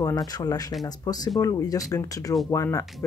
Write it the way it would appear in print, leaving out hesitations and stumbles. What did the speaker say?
Our natural lash line as possible. We're just going to draw one.